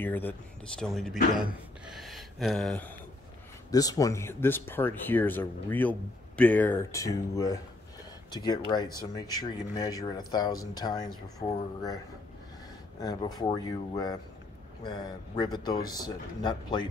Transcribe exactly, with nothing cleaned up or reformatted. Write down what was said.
Here that, that still need to be done. Uh, this one, this part here is a real bear to uh, to get right. So make sure you measure it a thousand times before uh, uh, before you uh, uh, rivet those uh, nut plates.